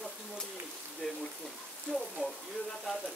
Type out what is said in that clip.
つもりで持ち込む。今日も夕方あたり。